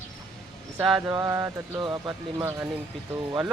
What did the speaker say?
Isa, dalawa, tatlo, apat, lima, anim, pito, walo.